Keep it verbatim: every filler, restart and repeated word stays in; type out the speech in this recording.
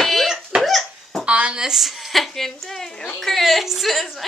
On the second day of Christmas.